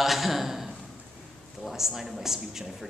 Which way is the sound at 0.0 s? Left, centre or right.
Centre.